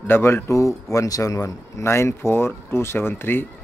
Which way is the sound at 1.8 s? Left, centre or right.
Left.